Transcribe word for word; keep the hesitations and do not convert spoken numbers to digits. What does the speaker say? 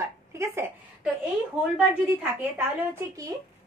ঠিক আছে? তো এই হোল বার যদি থাকে, তাহলে হচ্ছে কি?